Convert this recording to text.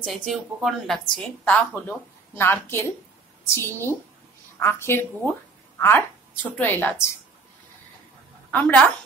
যে উপকরণ লাগছে তা হলো নারকেল, চিনি, আখের গুড় আর ছোট এলাচ। আমরা